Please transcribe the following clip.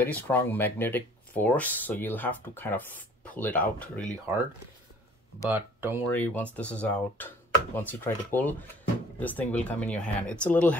Very strong magnetic force, so you'll have to kind of pull it out really hard. But don't worry, once this is out, once you try to pull, this thing will come in your hand. It's a little